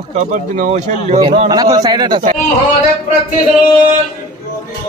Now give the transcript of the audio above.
కపర్దినో శల్యో.